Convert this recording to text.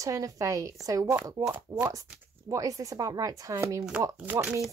Turn of fate. So what is this about right timing? What needs